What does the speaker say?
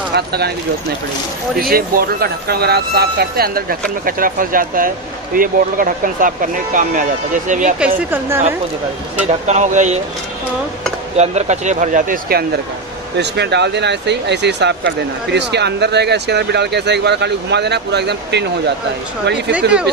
हाथ लगाने की जरूरत नहीं पड़ेगी। और इसे बॉटल का ढक्कन वगैरह आप साफ करते हैं, अंदर ढक्कन में कचरा फंस जाता है, तो ये बॉटल का ढक्कन साफ करने के काम में आ जाता है। जैसे अभी आपको कैसे करना है? आपको दिखा, जैसे ढक्कन हो गया ये, ये अंदर कचरे भर जाते हैं इसके अंदर का, तो इसमें डाल देना, ऐसे ही ऐसे ही साफ कर देना। फिर इसके अंदर रहेगा, इसके अंदर भी डाल के ऐसा एक बार खाली घुमा देना, पूरा एकदम क्लीन हो जाता है। Only 50 rupees.